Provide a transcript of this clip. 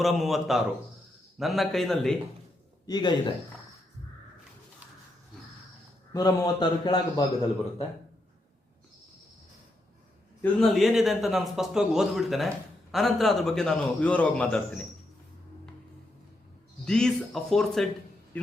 136 ನನ್ನ ಕೈನಲ್ಲಿ ಈಗ ಇದೆ. 136 ಕೆಳಗ ಭಾಗದಲ್ಲಿ ಬರುತ್ತೆ. ಇದರಲ್ಲಿ ಏನಿದೆ ಅಂತ ನಾನು ಸ್ಪಷ್ಟವಾಗಿ ಓದ್ಬಿಡ್ತೇನೆ, ಆನಂತರ ಅದ್ರ ಬಗ್ಗೆ ನಾನು ವಿವರವಾಗಿ ಮಾತಾಡ್ತೀನಿ. These aforesaid.